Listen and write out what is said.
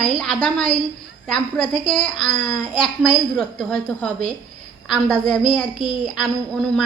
আধা মাইল রামপুরা থেকে 1 মাইল দূরত্ব হয়তো হবে আন্দাজে, আমি আর কি অনুমান।